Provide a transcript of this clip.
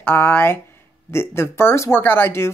The first workout I do